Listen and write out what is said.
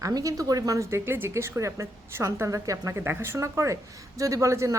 আমি কিন্তু গরিব মানুষ দেখলে জিজ্ঞেস করি, আপনার সন্তানরা কি আপনাকে দেখাশোনা করে? যদি বলে যে না।